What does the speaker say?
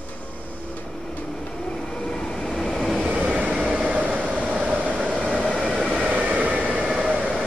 (no speech)